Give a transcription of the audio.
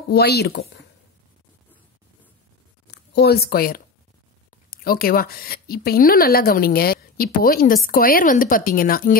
Y இருக்கும், whole square. ஓகேவா? இப்போ இன்னும் நல்லா கவனிங்க. இப்போ இந்த ஸ்கொயர் வந்து பாத்தீங்கன்னா இங்க